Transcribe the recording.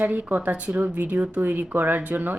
কথা ছিল ভিডিও তৈরি করার জন্য।